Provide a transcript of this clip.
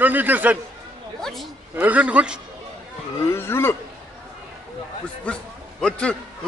Noch nie gesehen. Rutscht. Rutscht. Jule. Was, warte.